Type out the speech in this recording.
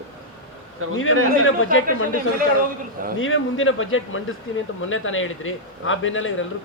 ನೀವೇ ಮುಂದಿನ ಬಜೆಟ್ ಮಂಡಿಸೋ, ನೀವೇ ಮುಂದಿನ ಬಜೆಟ್ ಮಂಡಿಸ್ತೀನಿ ಅಂತ ಮೊನ್ನೆ ತಾನೇ ಹೇಳಿದ್ರಿ. ಆ ಬೆನ್ನಲ್ಲೇ ಇವರೆಲ್ಲರೂ.